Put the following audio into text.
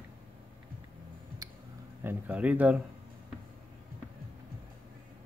NK Reader.